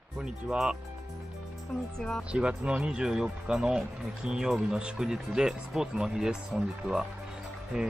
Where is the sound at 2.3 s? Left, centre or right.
Right.